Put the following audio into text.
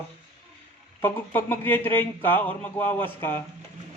Pag magde-drain ka or magwawas ka,